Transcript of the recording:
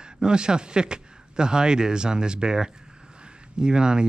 Notice how thick the hide is on this bear, even on a